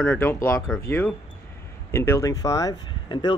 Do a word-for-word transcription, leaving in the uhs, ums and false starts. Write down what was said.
Don't block our view in building five and building.